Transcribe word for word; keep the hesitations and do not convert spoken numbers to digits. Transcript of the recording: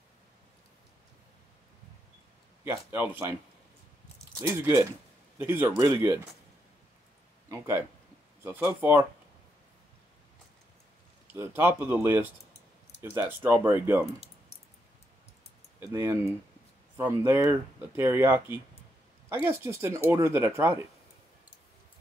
Yeah, they're all the same. These are good. These are really good. Okay, so, so far, the top of the list is that strawberry gum. And then from there, the teriyaki. I guess just in order that I tried it.